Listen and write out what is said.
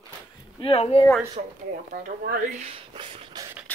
Yeah, why so bored, by the way?